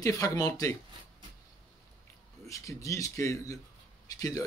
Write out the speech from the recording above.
Fragmentée. Ce qui est.